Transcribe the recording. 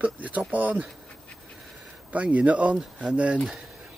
Put the top on, bang your nut on, and then